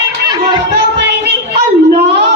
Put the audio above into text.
গোস্ত পাইনি। আল্লাহ।